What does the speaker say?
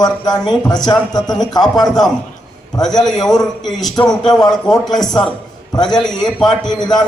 వర్గాన్ని ప్రశాంతతని కాపాడదాం. ప్రజలు ఎవరికి ఇష్టం ఉంటే వాళ్ళకు ఓట్లు వేస్తారు. ప్రజలు ఏ పార్టీ విధానం.